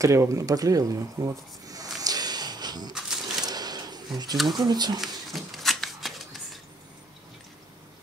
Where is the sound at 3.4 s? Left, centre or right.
Right.